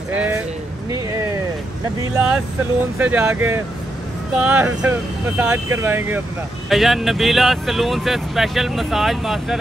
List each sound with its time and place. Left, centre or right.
0.1 s speech: centre
0.9 s a sound: centre
2.1 s speech: centre